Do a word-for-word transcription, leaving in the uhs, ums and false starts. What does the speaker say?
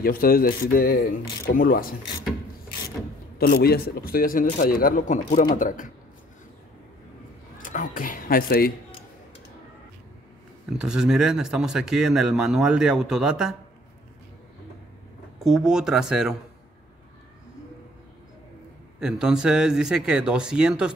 Ya ustedes deciden cómo lo hacen. Entonces lo voy a hacer, lo que estoy haciendo es allegarlo con la pura matraca. Ok, ahí está ahí. Entonces miren, estamos aquí en el manual de Autodata. Cubo trasero. Entonces dice que doscientos.